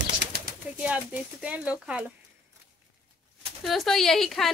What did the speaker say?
क्योंकि आप देख सकते हैं, लोग खा लो। तो दोस्तों यही खाना।